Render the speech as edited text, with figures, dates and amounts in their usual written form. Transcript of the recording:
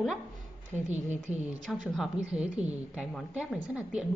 Lắm. Thì trong trường hợp như thế thì cái món tép này rất là tiện.